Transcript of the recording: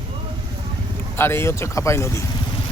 আর এই হচ্ছে কাপাই নদী।